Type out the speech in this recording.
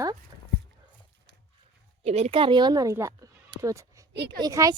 ഇവർക്ക് അറിയുമോന്നറിയില്ല. ചോദിച്ചു. ഈ.